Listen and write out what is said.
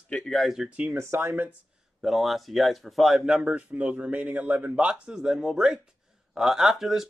Get you guys your team assignments. Then I'll ask you guys for 5 numbers from those remaining 11 boxes. Then we'll break. After this